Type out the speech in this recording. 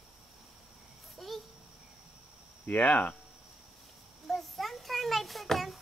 See? Yeah. But sometimes I put them.